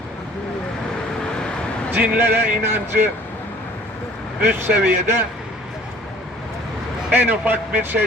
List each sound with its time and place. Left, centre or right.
1.9 s speech: right
4.4 s speech: right
7.1 s speech: right